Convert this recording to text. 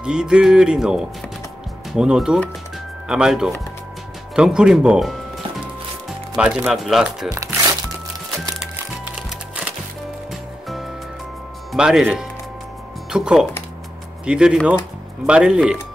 니드리노, 모노두, 아말도, 덩쿠림보, 마지막 라스트 마릴, 투코, 니드리노, 마릴리.